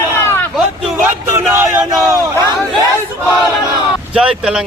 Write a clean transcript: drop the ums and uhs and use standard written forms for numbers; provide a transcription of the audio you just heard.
వద్దు వద్దు నాయనా. జై తెలంగాణ.